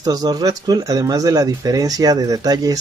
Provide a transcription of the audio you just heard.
Estos dos Red Skull, además de la diferencia de detalles.